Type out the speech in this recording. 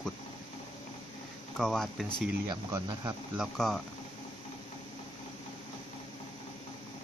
ก็วาดเป็นสี่เหลี่ยมก่อนนะครับ แล้วก็